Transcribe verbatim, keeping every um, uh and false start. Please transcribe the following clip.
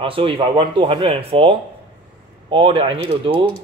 Uh, so if I want two hundred and four, all that I need to do